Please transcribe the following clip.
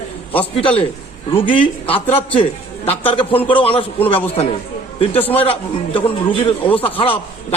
হসপিটালে রুগী কাতরাচ্ছে, ডাক্তারকে ফোন করেও আনার কোনো ব্যবস্থা নেই। 3টের সময় যখন রুগীর অবস্থা খারাপ,